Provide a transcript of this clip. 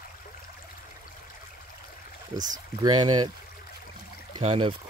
This granite kind of